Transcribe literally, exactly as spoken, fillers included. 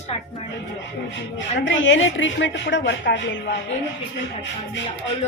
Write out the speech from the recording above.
Start ಮಾಡಿದ್ಲು. ಅಂದ್ರೆ ಏನೇ ಟ್ರೀಟ್ಮೆಂಟ್ ಕೂಡ ವರ್ಕ್ ಆಗ್ಲಿಲ್ವಾ? ಏನು ಟ್ರೀಟ್ಮೆಂಟ್ ವರ್ಕ್ ಆಗಲಿಲ್ಲ ಅವಳು.